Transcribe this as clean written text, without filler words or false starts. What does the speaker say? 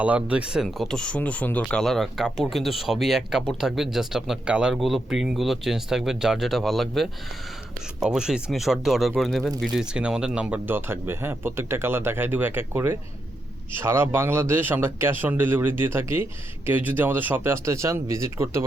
Colour দেখছেন কত সুন্দর সুন্দর কালার, আর কাপড় কিন্তু সবই এক কাপড় থাকবে, জাস্ট আপনার কালারগুলো প্রিন্টগুলো চেঞ্জ থাকবে। যার যেটা ভালো লাগবে অবশ্যই স্ক্রিনশট দিয়ে অর্ডার করে নেবেন। ভিডিও স্ক্রিনে আমাদের নাম্বার দেওয়া থাকবে। হ্যাঁ, প্রত্যেকটা কালার দেখাই দেবো এক এক করে। সারা বাংলাদেশ আমরা cash on delivery দিয়ে থাকি। কেউ যদি আমাদের শপে আসতে চান ভিজিট করতে।